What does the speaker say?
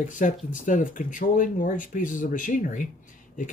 Except instead of controlling large pieces of machinery, it